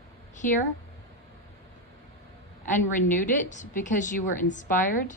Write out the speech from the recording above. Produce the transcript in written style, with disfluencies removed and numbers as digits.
here and renewed it because you were inspired.